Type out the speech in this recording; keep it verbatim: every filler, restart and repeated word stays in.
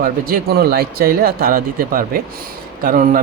পারবে, যে কোনো লাইট চাইলে তারা দিতে পারবে, কারণ।